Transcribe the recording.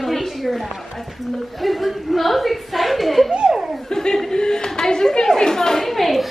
Can't figure it out. I've looked up. Because Mo's excited. Come here. I was just going to take Mo anyway.